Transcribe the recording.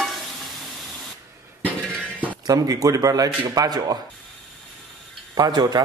咱们给锅里边来几个八角啊，八角炸。